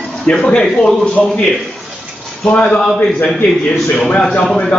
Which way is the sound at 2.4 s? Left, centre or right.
Left.